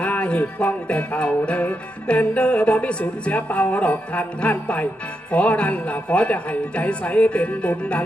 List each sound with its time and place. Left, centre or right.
0.2 s music: left